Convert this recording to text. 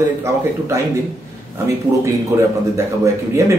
আমাকে একটু টাইম দিন, আমি পুরো ক্লিন করে আপনাদের দেখাবো অ্যাকুয়ারিয়াম।